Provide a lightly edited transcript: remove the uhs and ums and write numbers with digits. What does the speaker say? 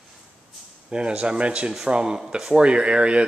Then, as I mentioned, from the foyer area,